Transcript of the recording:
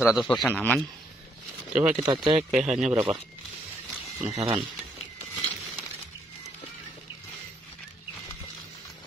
100% aman. Coba kita cek pH-nya berapa. Penasaran.